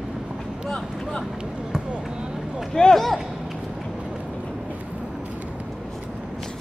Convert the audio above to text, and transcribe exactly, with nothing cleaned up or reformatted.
돌아, 돌아. 오케이.